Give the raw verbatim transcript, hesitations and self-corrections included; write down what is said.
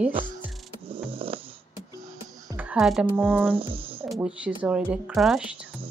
Cardamom, which is already crushed.